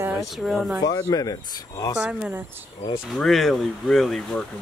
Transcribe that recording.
Yeah, it's real nice. 5 minutes. Awesome. 5 minutes. Awesome. Really, really working.